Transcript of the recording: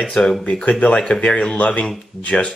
So it could be like a very loving gesture.